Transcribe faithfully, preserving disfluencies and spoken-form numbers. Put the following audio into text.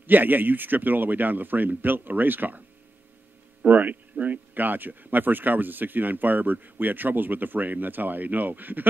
Yeah, yeah, you stripped it all the way down to the frame and built a race car. Right, right. Gotcha. My first car was a sixty-nine Firebird. We had troubles with the frame. That's how I know.